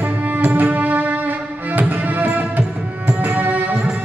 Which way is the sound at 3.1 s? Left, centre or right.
Right.